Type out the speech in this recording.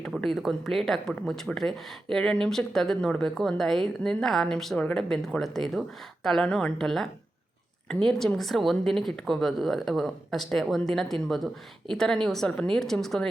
ಇಟ್ಬಿಟ್ಟು ಇದಕ್ಕೊಂದು ಪ್ಲೇಟ್ ಹಾಕ್ಬಿಟ್ಟು ಮುಚ್ಚಿಬಿಟ್ರೆ 2-2 ನಿಮಿಷಕ್ಕೆ ತೆಗೆದು ನೋಡಬೇಕು. ಒಂದು 5ರಿಂದ 6 ನಿಮಿಷದ ಒಳಗಡೆ ಬೆಂದ್ಕೊಳ್ಳುತ್ತೆ ಇದು. ತಳನೂ ಅಂಟಲ್ಲ. ನೀರು ಚಿಮುಕಿಸ್ರೆ ಒಂದು ದಿನಕ್ಕೆ ಇಟ್ಕೊಬೋದು ಅಷ್ಟೇ, ಒಂದು ದಿನ ತಿನ್ಬೋದು. ಈ ಥರ ನೀವು ಸ್ವಲ್ಪ ನೀರು ಚಿಮ್ಸ್ಕೊಂಡ್ರೆ.